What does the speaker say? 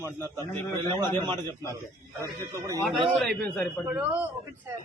అంటున్నారు తప్పితే ఎప్పుడు వెళ్ళినా కూడా అదే మాట చెప్తున్నారు. కలెక్టరేట్లో కూడా ఆ టైం కూడా అయిపోయింది సార్ ఇప్పటికి. ఇప్పుడు ఒకటి సార్.